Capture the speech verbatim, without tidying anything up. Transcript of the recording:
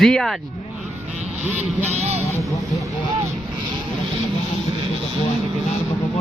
Zian.